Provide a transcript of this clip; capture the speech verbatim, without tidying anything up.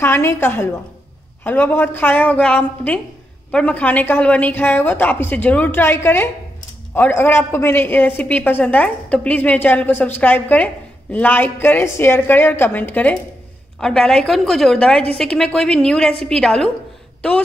मखाने का हलवा। हलवा बहुत खाया होगा आपने, पर मखाने का हलवा नहीं खाया होगा तो आप इसे ज़रूर ट्राई करें। और अगर आपको मेरी रेसिपी पसंद आए तो प्लीज़ मेरे चैनल को सब्सक्राइब करें, लाइक करें, शेयर करें और कमेंट करें और बेल आइकन को ज़रूर दबाएं, जिससे कि मैं कोई भी न्यू रेसिपी डालूँ तो।